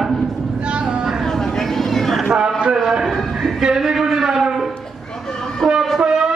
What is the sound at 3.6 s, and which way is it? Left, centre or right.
A man's voice, centre.